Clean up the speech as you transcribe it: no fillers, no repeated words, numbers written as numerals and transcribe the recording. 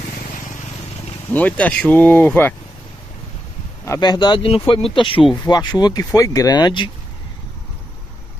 Muita chuva. Na verdade não foi muita chuva, foi uma chuva que foi grande.